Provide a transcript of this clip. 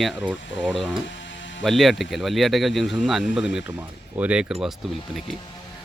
റോഡാണ്. വല്യാട്ടയ്ക്കൽ ജംഗ്ഷനിൽ നിന്ന് 50 മീറ്റർ മാറി 1 ഏക്കർ വസ്തു വിൽപ്പനയ്ക്ക്.